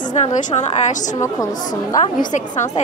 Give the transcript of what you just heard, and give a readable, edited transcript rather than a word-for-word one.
Sizden dolayı şu anda araştırma konusunda yüksek lisansta.